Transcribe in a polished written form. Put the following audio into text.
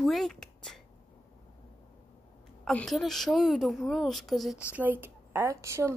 Strict. I'm gonna show you the rules because it's like actually.